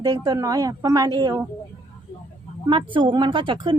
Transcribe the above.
เด็กตัวน้อยอ่ะประมาณเอว มัดสูงมันก็จะขึ้น